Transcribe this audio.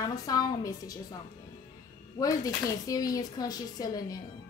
Final song message or something. What is the Cancerians conscious telling them?